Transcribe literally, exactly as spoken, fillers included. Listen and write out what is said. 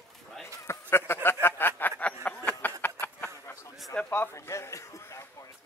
Right? Step off and get it.